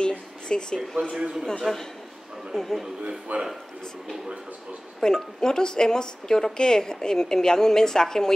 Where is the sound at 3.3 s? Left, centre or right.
Right.